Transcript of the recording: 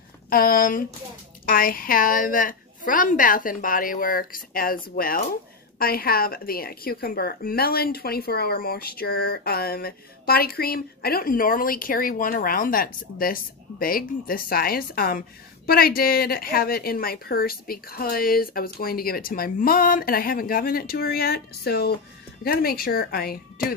I have from Bath & Body Works as well, I have the Cucumbermelon 24-Hour Moisture Body Cream. I don't normally carry one around that's this big, this size, but I did have it in my purse because I was going to give it to my mom, and I haven't given it to her yet, so I gotta make sure I do.